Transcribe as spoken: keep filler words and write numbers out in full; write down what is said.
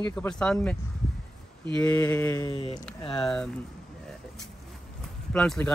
कब्रिस्तान में ये प्लांट्स लगा।